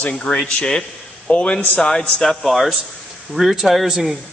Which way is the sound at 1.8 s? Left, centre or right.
Centre.